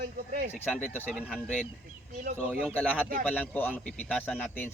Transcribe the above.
600 to 700. So yung kalahati pa lang po ang napipitasan natin.